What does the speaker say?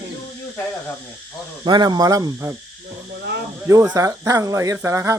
อยู่ไสล่ะครับเนี่ยขอโทษ มานำหมอลำครับ อยู่ทางร้อยเอ็ดสารคาม